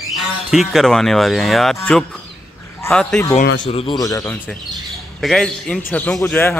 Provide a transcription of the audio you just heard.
ठीक करवाने वाले हैं। यार चुप, आते ही बोलना शुरू, दूर हो जाता हूँ इनसे। तो गाइस इन छतों को जो है।